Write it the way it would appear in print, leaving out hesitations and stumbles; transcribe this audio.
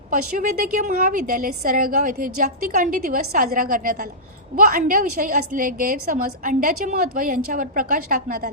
पशुवैद्यकीय महाविद्यालय सरळगाव येथे जागतिक अंडी दिवस साजरा करण्यात आला व अंड्याविषयी असलेले गैरसमज, अंड्याचे महत्त्व यांच्यावर प्रकाश टाकण्यात आला.